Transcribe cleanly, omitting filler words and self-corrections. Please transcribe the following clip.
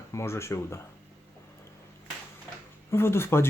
Może się uda. Wodospadzik.